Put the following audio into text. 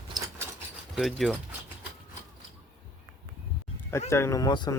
જોજો, અત્યારનું મોસમ.